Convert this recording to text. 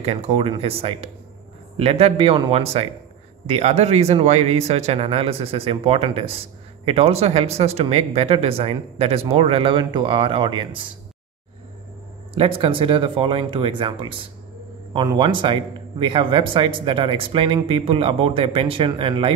Can code in his site. Let that be on one side. The other reason why research and analysis is important is it also helps us to make better design that is more relevant to our audience. Let's consider the following two examples. On one side, we have websites that are explaining people about their pension and life.